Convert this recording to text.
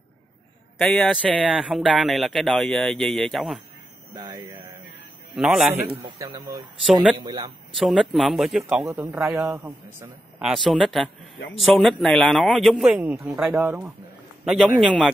Cái xe Honda này là cái đời gì vậy cháu hả? Đời Sonic nó là hiện 150 Sonic. 2015. Sonic mà hôm bữa trước cậu có tưởng Raider không? Sonic. À, Sonic hả? Sonic này là nó giống với thằng Raider đúng không? Nó giống nhưng mà.